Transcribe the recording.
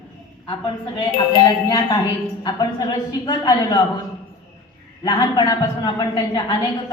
आपण सगळे आपल्याला ज्ञात आहेत, आपण सगळे शिकत आलेलो आहोत. लहानपणापासून आपण त्यांच्या अनेक.